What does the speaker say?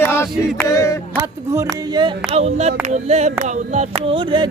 হাসিতে। হাত ঘুরিয়ে আউলা তুলে বাউলা সুরে।